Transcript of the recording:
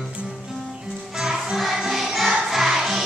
That's one window tidy.